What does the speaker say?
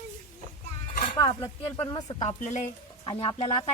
तर पहा, आपलं तेल पण मस्त तापलेलं आहे आणि आपल्याला आता.